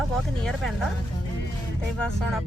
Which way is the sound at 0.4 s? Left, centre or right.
Centre.